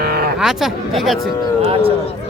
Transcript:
আচ্ছা, ঠিক আছে। আচ্ছা।